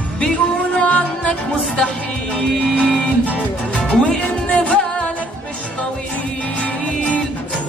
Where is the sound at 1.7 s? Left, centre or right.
Centre.